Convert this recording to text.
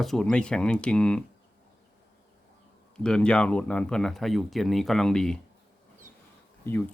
สูตรไม่แข็งจริงๆเดินยาวหลุดนานเพื่อนนะถ้าอยู่เกียร์นี้กำลังดี อยู่